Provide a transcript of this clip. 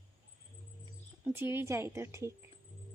જીવી જાય તો ઠીક.